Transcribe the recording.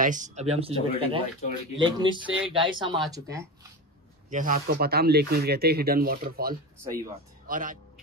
Guys अभी हम celebrate कर रहे हैं लेक मिस्ट से। गाइस हम आ चुके हैं, जैसा आपको पता हम लेक मिस्ट गए थे, हिडन वाटरफॉल। सही बात है। और आज।